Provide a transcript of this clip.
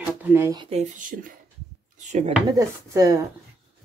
نحط هنايا حدايا في الجنب. شو بعد ما دازت.